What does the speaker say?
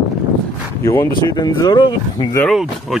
You want to sit in the road? In the road.